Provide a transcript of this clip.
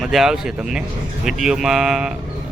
મજા આવશે તમને વિડીયોમાં.